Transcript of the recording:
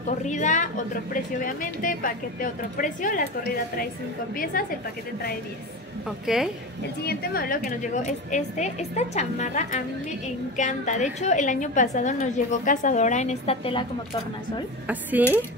Corrida, otro precio obviamente, paquete otro precio. La corrida trae 5 piezas, el paquete trae 10. Ok. El siguiente modelo que nos llegó es este. Esta chamarra a mí me encanta. De hecho, el año pasado nos llegó Cazadora en esta tela como tornasol. ¿Así?